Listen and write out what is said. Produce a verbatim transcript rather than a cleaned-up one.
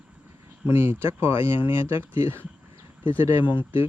มื้อนี้จักพ้ออิหยังแหน่จักสิ ที่จะได้หม้องตึก.